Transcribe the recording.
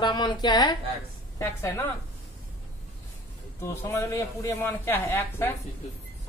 मान क्या है? एक्स है ना, तो समझ लो ये पूरे मान क्या है? एक्स है।